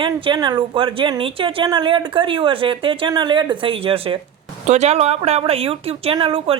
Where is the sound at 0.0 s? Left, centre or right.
Centre.